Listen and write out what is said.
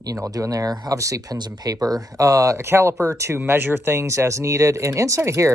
you know, doing there. Obviously pens and paper. A caliper to measure things as needed. And inside of here,